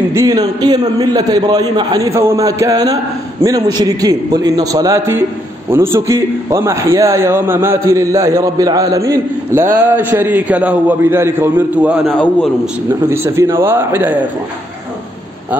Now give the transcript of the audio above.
دينا قيما ملة إبراهيم حنيفا وما كان من المشركين. قل إن صلاتي ونسكي ومحياي ومماتي لله رب العالمين لا شريك له وبذلك أمرت وأنا أول مسلم. نحن في سفينة واحدة يا إخوان.